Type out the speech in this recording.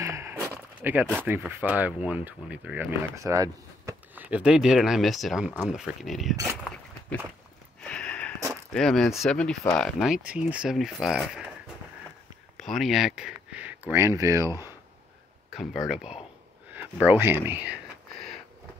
They got this thing for 5/123. I mean, like I said, if they did it and I missed it, I'm the freaking idiot. Yeah, man, 75, 1975 Pontiac Grandville convertible. Bro Hammy.